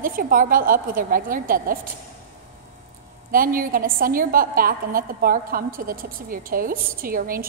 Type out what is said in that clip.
Lift your barbell up with a regular deadlift. Then you're going to send your butt back and let the bar come to the tips of your toes, to your range.